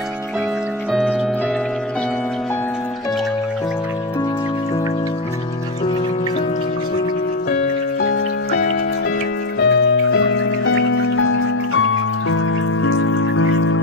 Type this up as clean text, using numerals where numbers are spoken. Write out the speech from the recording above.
(no speech)